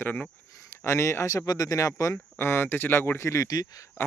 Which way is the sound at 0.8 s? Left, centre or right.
Left.